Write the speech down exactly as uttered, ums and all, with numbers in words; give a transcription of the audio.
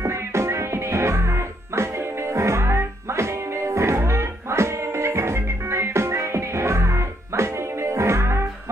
My name is what? My name is what? My name is. Hi. My name is.